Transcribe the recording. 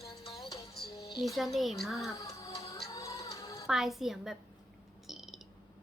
มีเสน่ห์มาก ปลายเสียงแบบ